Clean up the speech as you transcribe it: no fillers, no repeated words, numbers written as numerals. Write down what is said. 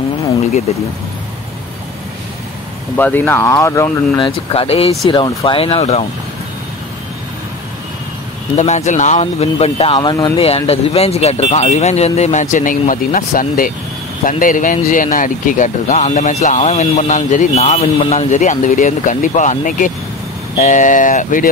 உங்களுக்கே தெரியும். பார்த்தீங்கன்னா 6 ரவுண்டு நினச்சி கடைசி round, final round. இந்த மேட்ச்சில் நான் வந்து வின் பண்ணிட்டேன். அவன் வந்து என்கிட்ட ரிவெஞ்ச் கேட்டிருக்கான். ரிவெஞ்ச் வந்து மேட்ச் என்னைக்குன்னு பார்த்தீங்கன்னா சண்டே ரிவெஞ்ச் என்ன அடிக்க கேட்டிருக்கான். அந்த மேட்ச்சில் அவன் வின் பண்ணாலும் சரி, நான் வின் பண்ணாலும் சரி, அந்த வீடியோ வந்து கண்டிப்பாக அன்னைக்கே வீடியோ.